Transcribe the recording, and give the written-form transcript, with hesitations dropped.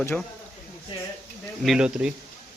છો લીલોતરી.